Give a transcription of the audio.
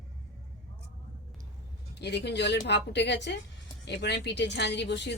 এই দেখুন জলের ভাপ উঠে গেছে। এরপরে আমি পিঠের ঝাঁঝরি বসিয়ে।